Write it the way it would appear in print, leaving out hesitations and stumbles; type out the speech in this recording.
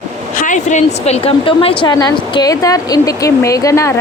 Hi friends, welcome to my channel. Kedar ఇంటికి మేఘన.